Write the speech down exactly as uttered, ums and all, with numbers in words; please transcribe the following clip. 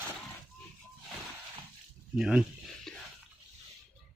Yan.